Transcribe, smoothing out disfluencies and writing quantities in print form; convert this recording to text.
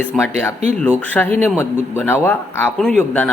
માટે આપી લોકશાહીને મજબૂત બનાવવા આપણું યોગદાન.